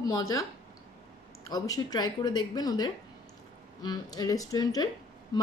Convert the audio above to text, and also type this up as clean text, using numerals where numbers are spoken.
মজা, অবশ্যই ট্রাই করে দেখবেন ওদের রেস্টুরেন্টের।